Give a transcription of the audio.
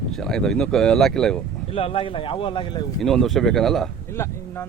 ಚೆನ್ನಾಗಿದ್ದಾವೆ. ಇನ್ನೂ ಎಲ್ಲ ಹಾಕಿಲ್ಲ ಇವು? ಇಲ್ಲ, ಅಲ್ಲಾಗಿಲ್ಲ, ಯಾವ ಅಲ್ಲಾಗಿಲ್ಲ ಇವು. ಇನ್ನೂ ಒಂದು ವರ್ಷ ಬೇಕನಲ್ಲ? ಇಲ್ಲ, ಇನ್ನೊಂದು.